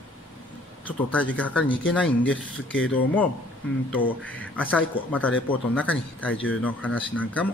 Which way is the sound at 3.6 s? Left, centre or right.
Centre.